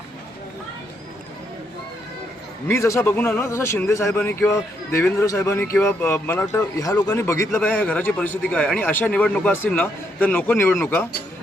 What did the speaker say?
मी जसा बघून आलो ना, तसं शिंदे साहेबांनी किंवा देवेंद्र साहेबांनी किंवा मला वाटतं ह्या लोकांनी बघितलं पाहिजे ह्या घराची परिस्थिती काय. आणि अशा निवडणुका असतील ना तर नको निवडणुका.